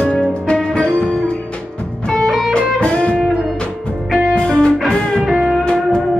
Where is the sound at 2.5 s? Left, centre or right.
Left.